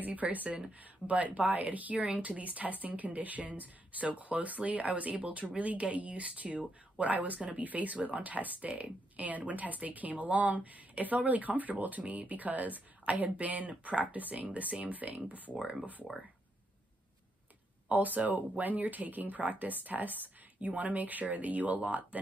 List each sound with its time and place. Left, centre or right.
0.0 s speech: right
17.8 s speech: right